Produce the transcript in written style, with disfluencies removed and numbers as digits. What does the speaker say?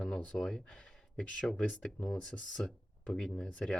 Renault Zoe. Якщо ви стикнулися з повільною зарядкою,